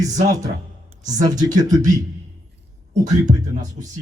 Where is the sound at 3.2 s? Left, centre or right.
Right.